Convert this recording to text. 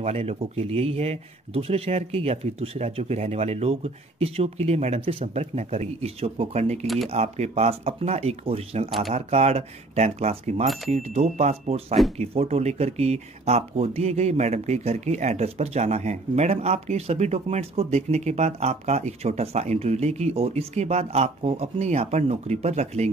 वाले लोगों के लिए ही है। दूसरे शहर के या फिर दूसरे राज्यों के रहने वाले लोग इस जॉब के लिए मैडम से संपर्क न करें। इस जॉब को करने के लिए आपके पास अपना एक ओरिजिनल आधार card, 10th class की marksheet, 2 passport size की फोटो लेकर के आपको दिए गए मैडम के घर के एड्रेस पर जाना है। मैडम आपके सभी डॉक्यूमेंट्स को देखने के बाद आपका एक छोटा सा इंटरव्यू लेगी और इसके बाद आपको अपने यहाँ पर नौकरी पर रख लेंगी।